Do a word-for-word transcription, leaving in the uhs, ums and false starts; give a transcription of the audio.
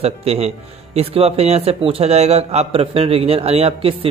सकते हैं। इसके बाद फिर यहाँ से पूछा जाएगा आप प्रेफरेंस रीजन यानी आप किस।